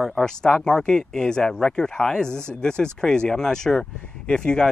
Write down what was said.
Our stock market is at record highs. This is crazy. I'm not sure if you guys